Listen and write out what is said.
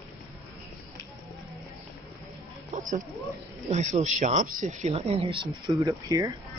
Lots of nice little shops if you like. And here's some food up here.